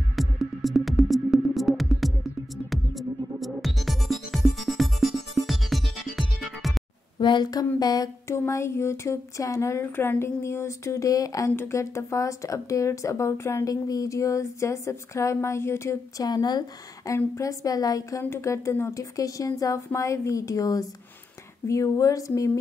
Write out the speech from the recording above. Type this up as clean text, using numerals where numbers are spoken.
Welcome back to my YouTube channel Trending News Today, and to get the fast updates about trending videos, just subscribe my YouTube channel and press bell icon to get the notifications of my videos. Viewers, Mimi